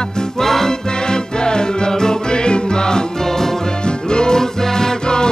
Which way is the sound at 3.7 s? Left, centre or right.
Left.